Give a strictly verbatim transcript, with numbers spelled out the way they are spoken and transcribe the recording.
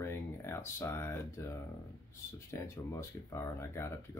Ring outside, uh, substantial musket fire, and I got up to go.